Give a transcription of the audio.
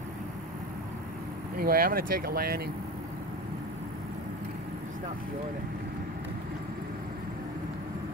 Anyway, I'm going to take a landing. Just not feeling it.